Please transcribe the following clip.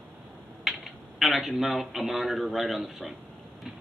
And I can mount a monitor right on the front.